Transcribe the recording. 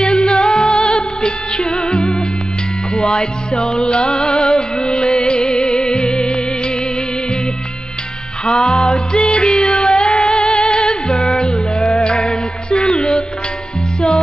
In a picture quite so lovely. How did you ever learn to look so